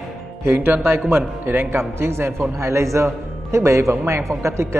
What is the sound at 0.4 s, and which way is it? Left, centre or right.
A man's voice, right.